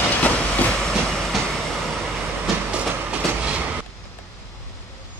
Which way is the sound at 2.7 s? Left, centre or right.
Centre.